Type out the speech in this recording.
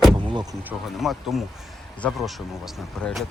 Помилок нічого нема, тому запрошуємо вас на перегляд.